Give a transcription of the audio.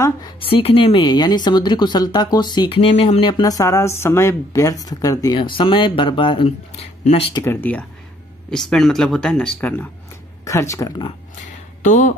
सीखने में, यानी समुद्री कुशलता को सीखने में हमने अपना सारा समय व्यर्थ कर दिया, समय बर्बाद, नष्ट कर दिया। स्पेंड मतलब होता है नष्ट करना, खर्च करना। तो।